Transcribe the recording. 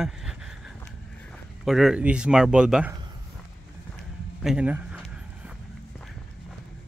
Order this marble ba? Ayan na.